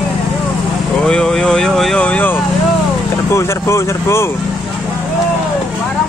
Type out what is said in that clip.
Oh yo yo yo yo yo. Serbu serbu serbu.